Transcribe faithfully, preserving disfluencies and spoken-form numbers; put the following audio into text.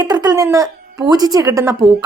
ക്ഷേത്രത്തിൽ നിന്ന് പൂജിച്ച് കിട്ടുന്ന പൂക്കൾ.